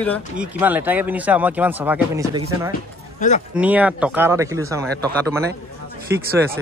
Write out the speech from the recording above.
ই কিমান লেতেৰাকৈ পিন্ধিছে, মই কিমান চফাকৈ পিন্ধিছোঁ, দেখিছে নহয়। ধুনীয়া টকা এটা দেখিলোঁ, চাওক না, এই টকাটো মানে ফিক্স হৈ আছে।